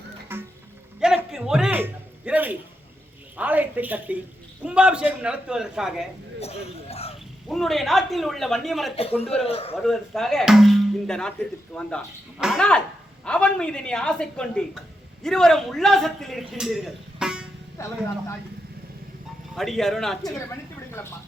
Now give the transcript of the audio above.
எனக்கு ஒரே இரவில் ஆலயத்தை கட்டி கும்பாபிஷேகம் நடத்துவதற்காக உன்னுடைய நாட்டில் உள்ள வன்னிய மரத்தை கொண்டு வருவதற்காக இந்த நாட்டிற்கு வந்தான். ஆனால் அவன் மீது நீ ஆசை கொண்டு இருவரும் உல்லாசத்தில் இருக்கின்றீர்கள். அடிய அருணாச்சி, மன்னித்து விடுங்கள் அம்மா.